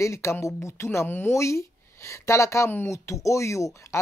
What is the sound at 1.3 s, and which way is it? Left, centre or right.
Speech, left.